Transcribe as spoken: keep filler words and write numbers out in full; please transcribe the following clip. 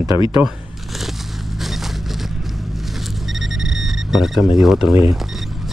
Centavito. Por acá me dio otro, miren.